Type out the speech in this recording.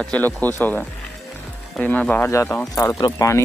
बच्चे लोग खुश हो गए। अभी मैं बाहर जाता हूँ, चारों तरफ पानी।